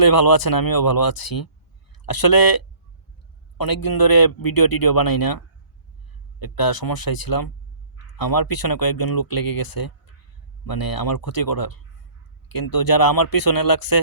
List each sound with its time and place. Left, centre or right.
0.0 s speech: left
6.4 s speech: left